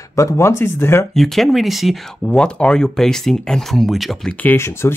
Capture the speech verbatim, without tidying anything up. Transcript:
But once it's there, you can really see what are you pasting and from which application. So